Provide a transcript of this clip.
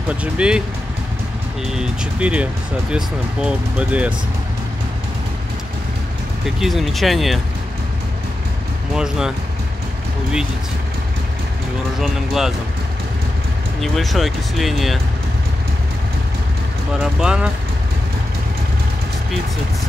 По GBA и 4, соответственно, по BDS. Какие замечания можно увидеть невооруженным глазом? Небольшое окисление барабанов, спицы.